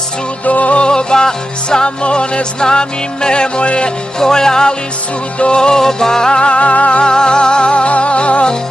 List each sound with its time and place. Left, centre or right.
0.5 s music: left
0.7 s music: left
2.0 s music: left
2.6 s music: left
4.2 s music: left
6.3 s music: left
6.6 s music: left
7.0 s music: left